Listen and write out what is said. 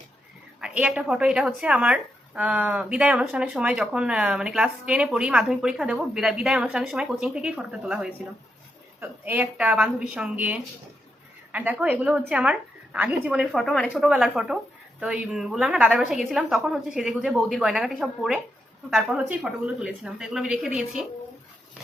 আর এই একটা ফটো, এটা হচ্ছে আমার বিদায় অনুষ্ঠানের সময়, যখন মানে ক্লাস 10-এ পড়ি, মাধ্যমিক পরীক্ষা দেবো, বিদায় অনুষ্ঠানের সময় কোচিং থেকেই ফটোটা তোলা হয়েছিল। তো এই একটা বান্ধবীর সঙ্গে। আর দেখো এগুলো হচ্ছে আমার আগের জীবনের ফটো, মানে ছোটোবেলার ফটো। তো এই বললাম না দাদার বাসায় গেছিলাম, তখন হচ্ছে সেজে গুজে বৌদির গয়নাগাটি সব পরে তারপর হচ্ছে এই ফটোগুলো তুলেছিলাম। তো এগুলো আমি রেখে দিয়েছি।